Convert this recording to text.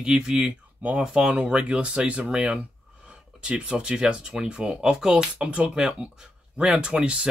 Give you my final regular season round tips of 2024. Of course, I'm talking about round 27.